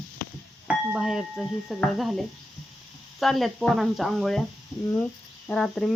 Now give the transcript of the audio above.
बाहेरचं हे सगळं झाले, चालल्यात पोरांच्या आंघोळ्या. मी रात्री.